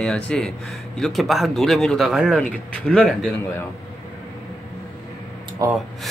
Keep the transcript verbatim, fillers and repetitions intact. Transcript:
해야지 이렇게 막 노래 부르다가 하려니까 졸라게 안 되는 거예요. 어.